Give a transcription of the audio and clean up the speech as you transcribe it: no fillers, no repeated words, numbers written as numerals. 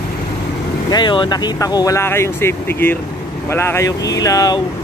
Ngayon, nakita ko wala kayong safety gear. Wala kayong ilaw.